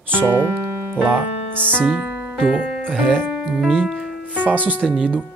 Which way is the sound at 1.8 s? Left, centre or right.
Right.